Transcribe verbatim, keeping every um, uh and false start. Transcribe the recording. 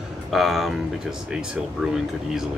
Um, because Ace Hill Brewing could easily